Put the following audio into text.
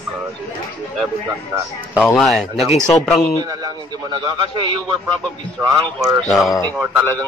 Because if you ever done that. Oo nga eh. Naging sobrang Buti na lang hindi mo nagawa. Kasi you were probably drunk or something or talagang